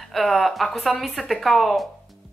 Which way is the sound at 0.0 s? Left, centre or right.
Centre.